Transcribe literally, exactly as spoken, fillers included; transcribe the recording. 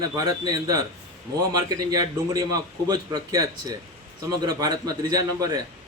અને ભારતની અંદર મહુવા માર્કેટિંગ યાર્ડ ડુંગળીમાં ખૂબ જ પ્રખ્યાત છે. સમગ્ર ભારતમાં ત્રીજા નંબરે.